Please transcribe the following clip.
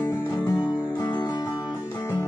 (no speech)